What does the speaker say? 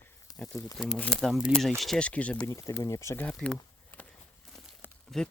Ja tu tutaj może dam bliżej ścieżki, żeby nikt tego nie przegapił.